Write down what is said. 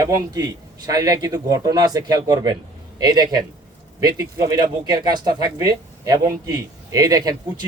এবং কি শাড়িটা কিন্তু ঘটনা আছে, খেয়াল করবেন। এই দেখেন ব্যতিক্রম, এটা বুকের কাজটা থাকবে। এবং কি এই দেখেন কুচি।